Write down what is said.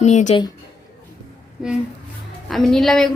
নিয়ে যাই। আমি নিলাম।